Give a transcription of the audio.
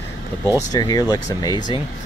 The bolster here looks amazing.